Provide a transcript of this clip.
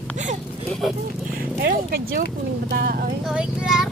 Ayun, ka-joke ning bata oy. Oy, klaro.